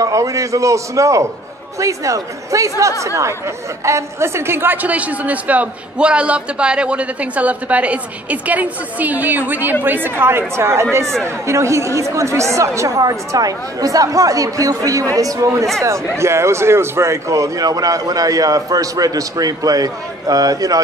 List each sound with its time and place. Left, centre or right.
0.0 s speech: right
4.8 s a man's voice: centre; by 20.8 s right